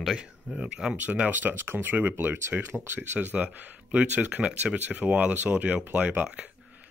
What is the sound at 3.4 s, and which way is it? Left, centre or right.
Speech, right.